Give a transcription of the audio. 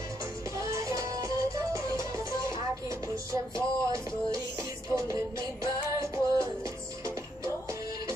I keep pushing forwards, but he keeps pulling me backwards.